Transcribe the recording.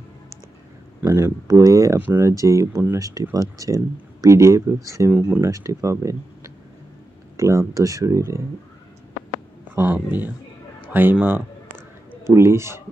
মানে বইয়ে আপনারা যেই উপন্যাসটি পাচ্ছেন, পিডিএফ সেম উপন্যাসটি পাবেন। ক্লান্ত শরীরে ফাহিমা পুলিশ।